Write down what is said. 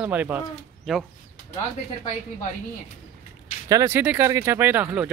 तुम्हारी बात, जाओ। रख दे चारपाई, इतनी भारी नहीं है। चलो, सीधे करके चारपाई रख लो।